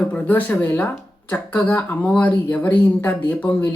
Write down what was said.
ప్రదోష వేళ చక్కగా అమ్మవారు ఎవరి ఇంట దీపం.